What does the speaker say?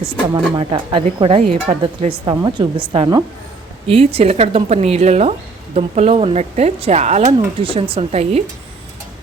ఇస్తామన్నమాట. అది కూడా ఏ పద్ధతిలో ఇస్తామో చూపిస్తాను. ఈ చిలకడ దుంప నీళ్ళలో దుంపలో ఉన్నట్టే చాలా న్యూట్రిషన్స్ ఉంటాయి.